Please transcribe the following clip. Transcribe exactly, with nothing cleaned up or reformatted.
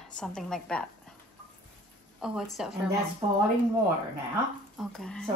Something like that. Oh, what's that for? And that's boiling water now. Okay. So.